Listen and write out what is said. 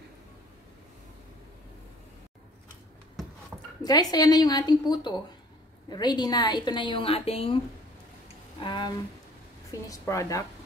Guys, ayan na yung ating puto. Ready na. Ito na yung ating finished product.